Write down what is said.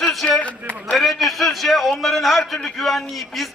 Tereddütsüzce onların her türlü güvenliği biz.